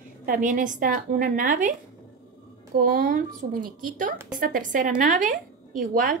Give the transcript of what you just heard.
También está una nave con su muñequito. Esta tercera nave, igual.